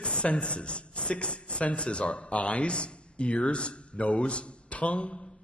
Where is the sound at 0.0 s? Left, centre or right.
Left.